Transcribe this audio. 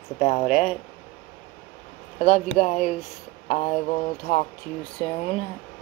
That's about it. I love you guys. I will talk to you soon.